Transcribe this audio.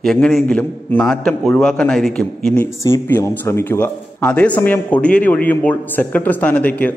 എങ്ങനെയെങ്കിലും നാറ്റം ഒഴിവാക്കാനായിരിക്കും ഇനി CPM ശ്രമിക്കുക. അതേസമയം കോടിയേരി ഒഴിയുമ്പോൾ സെക്രട്ടറി സ്ഥാനത്തേക്ക്